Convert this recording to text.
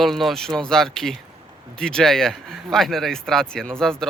Dolnoślązarki DJ-e. Fajne rejestracje, no zazdro.